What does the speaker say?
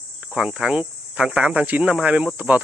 Khoảng tháng 8, tháng 9 năm 21 vào.